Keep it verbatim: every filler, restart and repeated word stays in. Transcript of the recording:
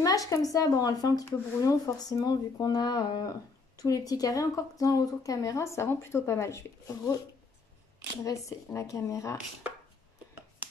L'image comme ça, bon, elle fait un petit peu brouillon forcément vu qu'on a euh, tous les petits carrés. Encore que dans le retour caméra, ça rend plutôt pas mal. Je vais redresser la caméra.